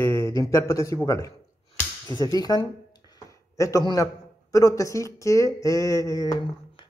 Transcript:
Limpiar prótesis bucales. Si se fijan, esto es una prótesis que